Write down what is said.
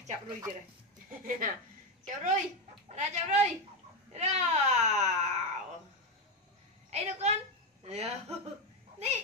ចាប់រុយទៀត ចាប់រុយរ៉ា ចាប់រុយរ៉ាអីនោះកូននេះ។